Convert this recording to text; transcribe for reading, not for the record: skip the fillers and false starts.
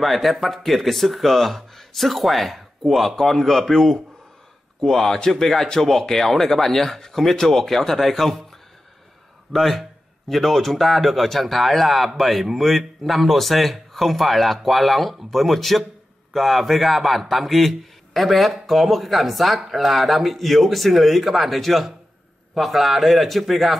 Bài test vắt kiệt cái sức khỏe của con GPU của chiếc Vega trâu bò kéo này các bạn nhé. Không biết trâu bò kéo thật hay không. Đây, nhiệt độ chúng ta được ở trạng thái là 75 độ C, không phải là quá nóng với một chiếc Vega bản 8GB. FPS có một cái cảm giác là đang bị yếu cái sinh lý các bạn thấy chưa? Hoặc là đây là chiếc Vega.